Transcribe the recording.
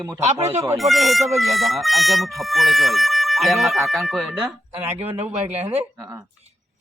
આપણે હું ઠપ્પોડો ચોડી. તો પોપટે હેતરમાં ગયા હતા. હા, અને કે હું ઠપ્પોડો ચોડી. એટલે મારા કાકાને કોઈ અડે? અને આગેવાન નવું બાઈક લાવ્યા ને. હા.